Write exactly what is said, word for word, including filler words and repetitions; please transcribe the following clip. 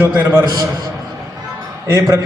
પંચોતેર વર્ષ એ પ્રકાર.